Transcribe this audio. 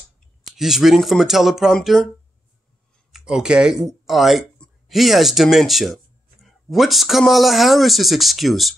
He's reading from a teleprompter? Okay, all right. He has dementia. What's Kamala Harris's excuse?